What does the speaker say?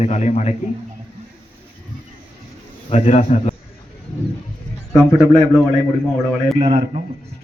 காலையும் மடக்கி வஜ்ராசனத்தில் கம்ஃபர்டபுளாக எவ்வளோ வளைய முடியுமோ அவ்வளோ வளையலாக இருக்கணும்.